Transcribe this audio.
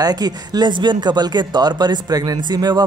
कि lesbian couple के तौर पर इस प्रेगनेंसी में वह